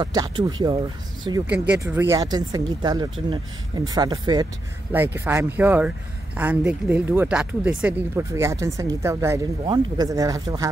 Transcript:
Tattoo here, so you can get Riyat and Sangeeta written in front of it. Like if I'm here and they'll do a tattoo, they said they'll put Riyat and Sangeeta, but I didn't want, because then I'll have to have